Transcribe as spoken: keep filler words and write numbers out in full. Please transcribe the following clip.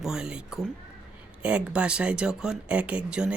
আলাইকুম। এক বাসায় যখন এক একজনের।